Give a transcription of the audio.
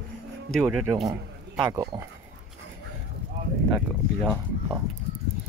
遛这种大狗，大狗比较好。